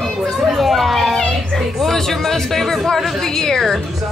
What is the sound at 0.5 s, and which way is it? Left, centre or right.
Speech, centre.